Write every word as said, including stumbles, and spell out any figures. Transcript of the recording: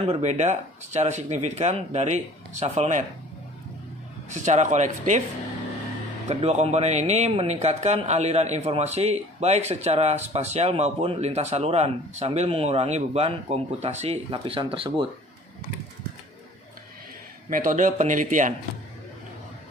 Berbeda secara signifikan dari ShuffleNet. Secara kolektif, kedua komponen ini meningkatkan aliran informasi baik secara spasial maupun lintas saluran sambil mengurangi beban komputasi lapisan tersebut. Metode penelitian.